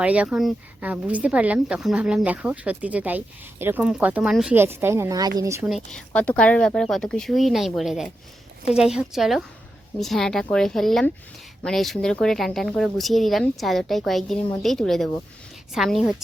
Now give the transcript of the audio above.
পরে যখন বুঝতে পারলাম তখন ভাবলাম দেখো সত্যি তো তাই, এরকম কত মানুষই আছে তাই না, না জেনে শুনে কত কারোর ব্যাপারে কত কিছুই নাই বলে দেয়। তো যাই হোক চলো বিছানাটা করে ফেললাম, মানে সুন্দর করে টান টান করে গুছিয়ে দিলাম। চাদরটাই কয়েকদিনের মধ্যেই তুলে দেবো। সামনেই হচ্ছে।